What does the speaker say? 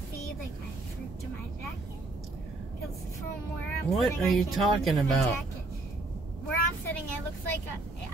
See, like my fruit to my jacket. Because from where I'm sitting, What are you talking about? Jacket. Where I'm sitting, it looks like.